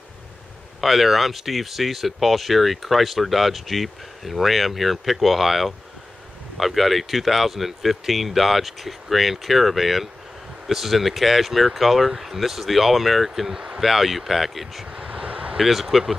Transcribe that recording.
Hi there, I'm Steve Cease at Paul Sherry Chrysler Dodge Jeep and Ram here in Piqua, Ohio. I've got a 2015 Dodge Grand Caravan. This is in the cashmere color, and this is the All-American Value Package. It is equipped with